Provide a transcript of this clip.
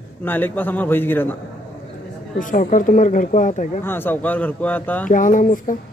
नाले के पास हमारा भैंस गिरा था। तो साहूकार तुम्हारे घर को आता है क्या? हाँ, साहूकार घर को आया था। क्या नाम उसका?